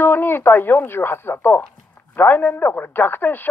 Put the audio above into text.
52対48だと来年ではこれ逆転しちゃう。